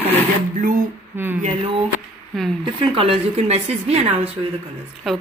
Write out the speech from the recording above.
Colors, they are blue, yellow, different colors. You can message me and I will show you the colors.